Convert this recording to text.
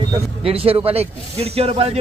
150 रुपयाला एक पीस. 150 रुपयाला.